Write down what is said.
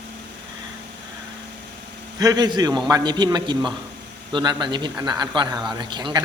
เธอเคยซื้อหมองบันยายพินมากินบ่ โดนัทบันยายพินอันนั้นอันก้อน5 บาทนะแข็งกระ